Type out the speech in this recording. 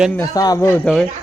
બેનને સા બહુ હવે.